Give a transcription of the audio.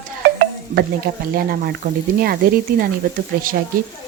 ಬದನೆಕಾಯಿ ಪಲ್ಯನ ಮಾಡ್ಕೊಂಡಿದ್ದೀನಿ. ಅದೇ ರೀತಿ ನಾನು ಇವತ್ತು ಫ್ರೆಶ್ ಆಗಿ.